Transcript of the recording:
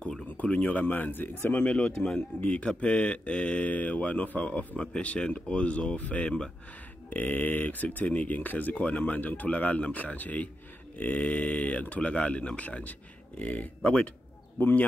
Mkhulu Nyoka Manzi kusemamelodi man, ngikhaphe one of my patient ozofemba. Kusekutheni ke ngihlezi khona manje, angitholakali namhlanje, hey, angitholakali namhlanje. Bakwethu, bumnyama.